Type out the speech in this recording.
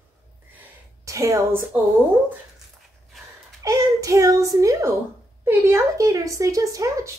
Tails old and tails new. Baby alligators, they just hatched.